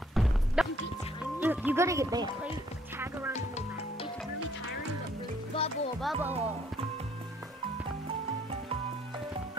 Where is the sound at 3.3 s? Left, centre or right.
Left.